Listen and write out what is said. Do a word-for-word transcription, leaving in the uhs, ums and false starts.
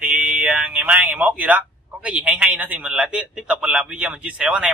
Thì ngày mai ngày mốt gì đó có cái gì hay hay nữa thì mình lại tiếp, tiếp tục mình làm video mình chia sẻ với anh em.